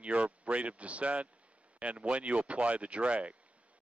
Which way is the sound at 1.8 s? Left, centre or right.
Right.